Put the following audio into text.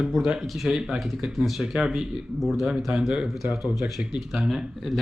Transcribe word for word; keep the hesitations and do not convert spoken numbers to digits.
Burada iki şey belki dikkatinizi çeker. Bir burada, bir tane de öbür tarafta olacak şekilde iki tane.